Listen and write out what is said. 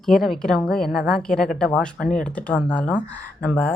கீரை விற்கிறவங்க என்ன தான் கீரை கட்டை வாஷ் பண்ணி எடுத்துகிட்டு வந்தாலும் நம்ம.